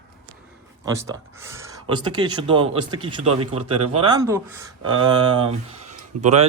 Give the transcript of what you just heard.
Ось так. Ось такі чудові квартири в оренду. До речі,